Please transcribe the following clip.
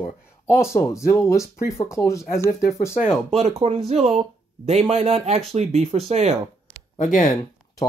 Also, Zillow lists pre-foreclosures as if they're for sale, but according to Zillow, they might not actually be for sale. Again, talk.